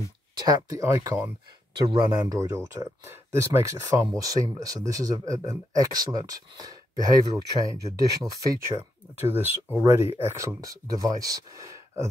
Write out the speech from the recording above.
Tap the icon to run Android Auto. This makes it far more seamless, and this is an excellent behavioral change, additional feature to this already excellent device.